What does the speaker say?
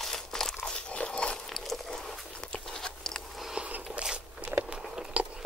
(no speech)